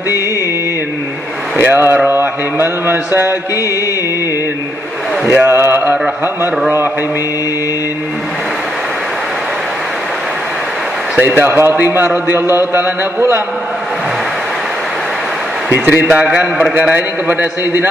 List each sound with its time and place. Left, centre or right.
1.6 s a man's voice: right
5.4 s a man's voice: right
11.1 s a man's voice: right
15.7 s a man's voice: right